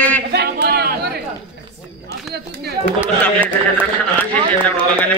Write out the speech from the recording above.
खूपच चांगले क्षेत्ररक्षण आशिष यांच्याकडून बघायला.